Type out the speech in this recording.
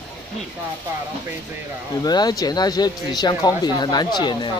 300拢买这啦。你们来捡那些纸箱空瓶很难捡呢。